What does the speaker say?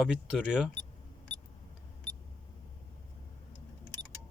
Sabit duruyor.